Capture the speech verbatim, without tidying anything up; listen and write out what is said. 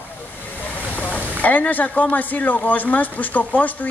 Ένας ακόμα σύλλογός μας που σκοπός του